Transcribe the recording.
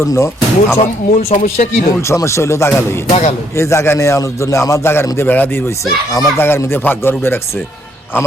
জন্য। মূল সমস্যা কি? মূল সমস্যা হলো জায়গা লইয়ে। জায়গা লইয়ে। এই জায়গা নিয়ে আনার জন্য আমার জায়গার মধ্যে বেড়া দিয়ে বইছে, আমার জায়গার মধ্যে ফাঁক ঘর উঠে রাখছে। আমার।